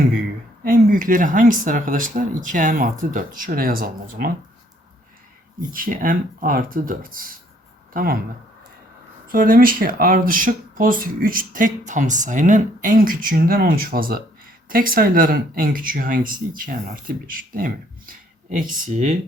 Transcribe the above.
Büyüğü. En büyükleri hangisidir arkadaşlar? 2m artı 4. Şöyle yazalım o zaman. 2m artı 4. Tamam mı? Sonra demiş ki ardışık pozitif 3 tek tam sayının en küçüğünden 13 fazla. Tek sayıların en küçüğü hangisi? 2n artı 1. Değil mi? Eksi.